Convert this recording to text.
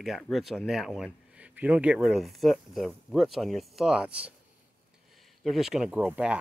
I got roots on that one. If you don't get rid of the roots on your thoughts, they're just going to grow back.